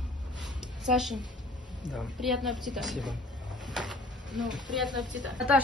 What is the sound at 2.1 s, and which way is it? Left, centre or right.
Speech, centre.